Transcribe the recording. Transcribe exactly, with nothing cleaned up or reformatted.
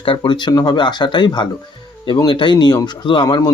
পরিচ্ছন্নভাবে আসাটাই ভালো এবং এটাই নিয়ম। শুধু আমার।